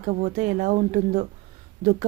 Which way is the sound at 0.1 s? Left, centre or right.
Right.